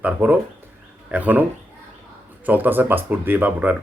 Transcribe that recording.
তারপরও এখনও চলতেছে পাসপোর্ট দিয়ে বা ভোটার।